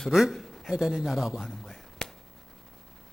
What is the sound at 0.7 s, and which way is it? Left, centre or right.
Speech, centre.